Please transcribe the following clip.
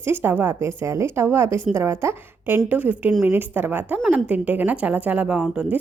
Stove ఆపేసేయాలి. Stove ఆపేసిన తర్వాత 10 to 15 minutes తర్వాత మనం తింటే కనుక చాలా చాలా బాగుంటుంది.